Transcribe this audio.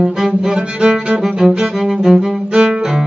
(no speech)